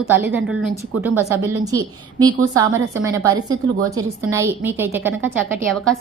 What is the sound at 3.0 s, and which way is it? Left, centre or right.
A woman's voice, centre.